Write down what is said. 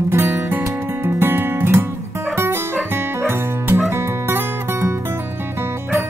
(no speech)